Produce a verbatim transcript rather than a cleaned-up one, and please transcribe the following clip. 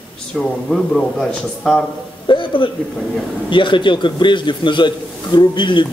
Все, он выбрал, дальше старт. Э, подожди. И поехали. Я хотел, как Брежнев, нажать рубильник.